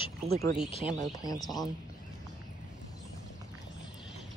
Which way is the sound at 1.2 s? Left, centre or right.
Centre.